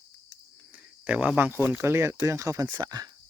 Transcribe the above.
แต่ว่าบางคนก็เรียกเอื้องเข้าพรรษา